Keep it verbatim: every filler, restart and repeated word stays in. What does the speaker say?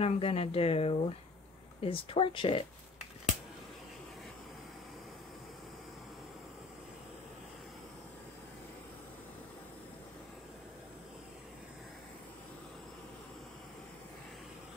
I'm gonna do is torch it.